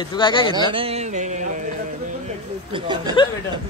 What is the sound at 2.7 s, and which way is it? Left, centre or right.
Speech, centre.